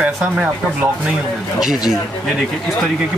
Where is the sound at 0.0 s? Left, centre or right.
Centre.